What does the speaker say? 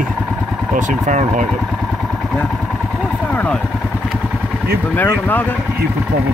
That's in Fahrenheit. Look. Yeah. What Fahrenheit? You American market? You could probably.